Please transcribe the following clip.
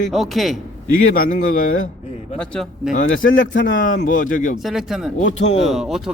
오케이. 이게 맞는 건가요? 네, 맞죠? 네. 아, 네, select는 뭐 저기 select는 auto. Auto.